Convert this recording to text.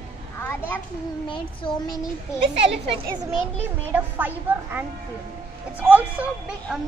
They have made so many paintings. This elephant is mainly made of fiber and paint. It's also